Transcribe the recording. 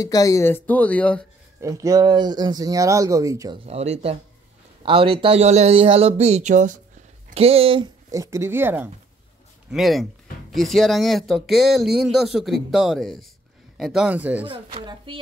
Y de estudios. Les quiero enseñar algo, bichos. Ahorita yo le dije a los bichos que escribieran. Miren, quisieran esto. Qué lindos suscriptores. Entonces,